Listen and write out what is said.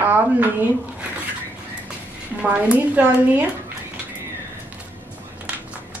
आपने मायोनीज डालनी है।